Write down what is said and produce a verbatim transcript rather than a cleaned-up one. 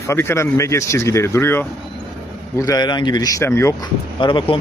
Fabrikanın M G S çizgileri duruyor. Burada herhangi bir işlem yok. Araba komple.